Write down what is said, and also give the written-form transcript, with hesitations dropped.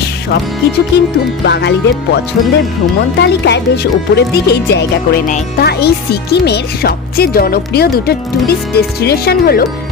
সবকিছু কিন্তু বাঙালিদের পছন্দের ভ্রমণ তালিকায় বেশ উপরের দিকেই জায়গা করে নেয়। তা এই সিকিমের সবচেয়ে জনপ্রিয় দুটো ট্যুরিস্ট ডেস্টিনেশন হলো